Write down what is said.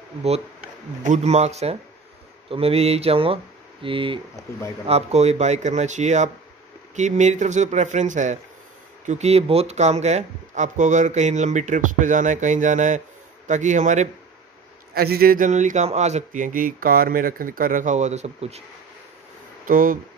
बहुत good marks हैं। तो मैं भी यही चाहूँगा कि आपको ये बाय करना चाहिए। आपकी मेरी तरफ से तो प्रेफरेंस है, क्योंकि ये बहुत काम का है। आपको अगर कहीं लंबी ट्रिप्स पे जाना है, कहीं जाना है, ताकि हमारे ऐसी चीज़ें जनरली काम आ सकती हैं कि कार में रख कर रखा हुआ तो सब कुछ। तो।